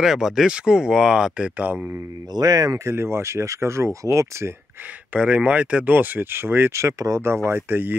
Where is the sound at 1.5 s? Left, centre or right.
Right.